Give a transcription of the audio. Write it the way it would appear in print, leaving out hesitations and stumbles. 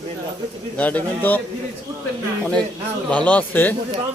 গাড়িটি কিন্তু অনেক ভালো আছে।